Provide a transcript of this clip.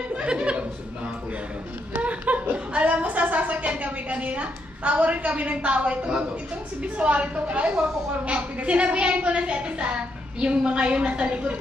Hindi, busog na ako yan. Alam mo, sa sasakyan kami kanina, tawa rin kami ng tawa. Itong si Bisuari ito, ay, wag ko mga Sinabihan ko na si Ate sa yung mga yun nasa likod.